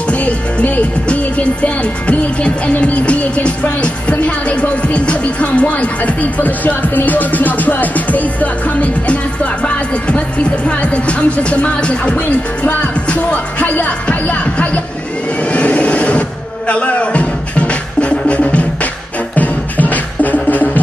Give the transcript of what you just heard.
Me, me against them, me against enemies, me against friends. Somehow they both seem to become one. A sea full of sharks and they all smell blood. They start coming and I start rising. Must be surprising, I'm just surmising. I win, thrive, soar, higher, higher, higher. LL.